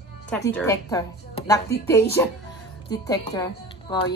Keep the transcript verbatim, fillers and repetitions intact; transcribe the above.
Detector. Detector, not dictation. Detector. But.